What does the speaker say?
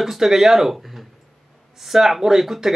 Ku tagayaano saac quray ku.